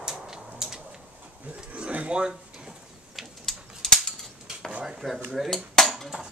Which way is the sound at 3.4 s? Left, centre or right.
Centre.